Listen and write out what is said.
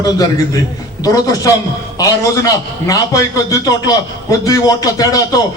జరిగింది. దురదృష్టం ఆ రోజున నాపై కొద్ది ఓట్ల తేడాతో.